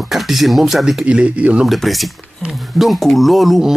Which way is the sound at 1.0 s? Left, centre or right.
Centre.